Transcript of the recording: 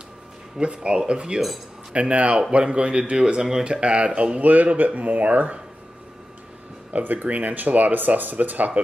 with all of you. And now what I'm going to do is I'm going to add a little bit more of the green enchilada sauce to the top of